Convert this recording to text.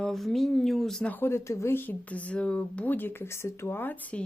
Вмінню знаходити вихід з будь-яких ситуацій.